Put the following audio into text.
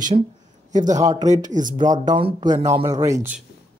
If the heart rate is brought down to a normal range.